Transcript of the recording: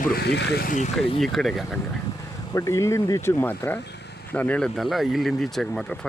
ಇಬ್ಬರು ಈ ಕಡೆಗೆ ಹಂಗೆ. ಬಟ್ ಇಲ್ಲಿಂದ ಈಚೆಗೆ ಮಾತ್ರ ನಾನು ಹೇಳಿದ್ನಲ್ಲ, ಇಲ್ಲಿಂದ ಈಚೆಗೆ ಮಾತ್ರ.